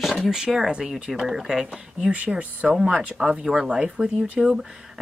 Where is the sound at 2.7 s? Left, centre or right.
Centre.